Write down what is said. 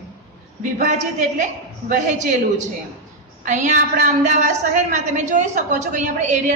વિભાજિત એટલે વહેંચેલું છે. અહીંયા આપણા અમદાવાદ શહેરમાં તમે જોઈ શકો છો કે અહીંયા આપણે એરિયા.